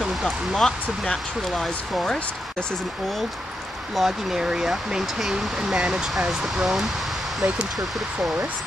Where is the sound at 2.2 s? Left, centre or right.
Centre.